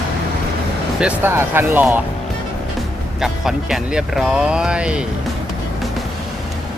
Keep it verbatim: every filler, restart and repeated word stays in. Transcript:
เฟสต้าคันหล่อ กับขอนแก่นเรียบร้อย